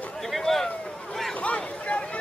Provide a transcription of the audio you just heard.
Give me one.